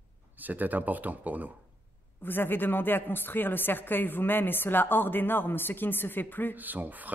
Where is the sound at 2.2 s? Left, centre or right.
Left.